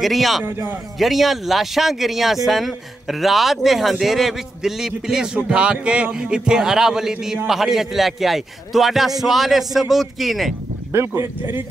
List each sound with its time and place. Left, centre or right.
0.0 s a man's voice: centre
10.9 s speech: right